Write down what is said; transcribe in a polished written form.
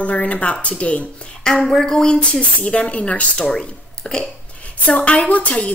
Learn about today, and we're going to see them in our story, okay? So I will tell you.